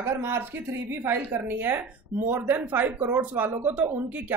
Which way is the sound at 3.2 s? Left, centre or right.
Right.